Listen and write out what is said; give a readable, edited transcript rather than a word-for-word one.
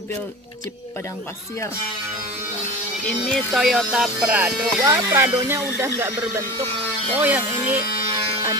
Mobil Jeep padang pasir. Ini Toyota Prado. Wah, Pradonya udah nggak berbentuk. Oh, yang ini.